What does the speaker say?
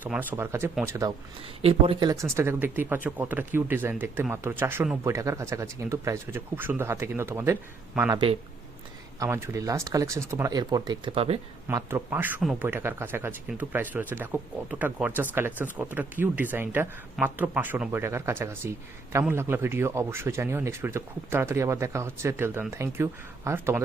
তোমরা সবার কাছে পৌঁছে দাও। এরপরে কালেকশনসটা দেখতেই পাচ্ছ কতটা কিউট ডিজাইন দেখতে, মাত্র 490 টাকার কাছাকাছি কিন্তু প্রাইস হয়েছে। খুব সুন্দর হাতে কিন্তু তোমাদের মানাবে। আমার ঝুলি লাস্ট কালেকশন তোমরা এরপর দেখতে পাবে, মাত্র 590 টাকার কাছাকাছি কিন্তু প্রাইস রয়েছে। দেখো কতটা গর্জাস কালেকশন, কতটা কিউট ডিজাইনটা, মাত্র 590 টাকার কাছাকাছি। কেমন লাগলো ভিডিও অবশ্যই জানিও। নেক্সট ভিডিওতে খুব তাড়াতাড়ি আবার দেখা হচ্ছে। Till then thank you. আর তোমাদের।